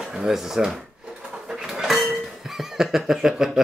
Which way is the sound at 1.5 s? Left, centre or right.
Centre.